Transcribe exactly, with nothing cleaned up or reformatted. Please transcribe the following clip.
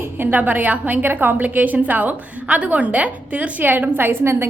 എന്താ പറയുക, ഭയങ്കര കോംപ്ലിക്കേഷൻസ് ആവും. അതുകൊണ്ട് തീർച്ചയായിട്ടും സൈസിന് എന്തെങ്കിലും